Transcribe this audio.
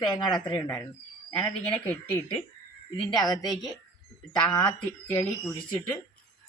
തേങ്ങയുടെ അത്രയും ഉണ്ടായിരുന്നു. ഞാനതിങ്ങനെ കെട്ടിയിട്ട് ഇതിന്റെ അകത്തേക്ക് താത്തി ചെളി കുഴിച്ചിട്ട്.